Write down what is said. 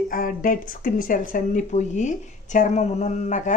Dead skin cells అన్నీ పోయి చర్మము నున్నగా.